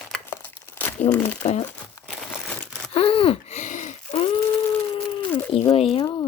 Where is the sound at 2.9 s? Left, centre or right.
Left.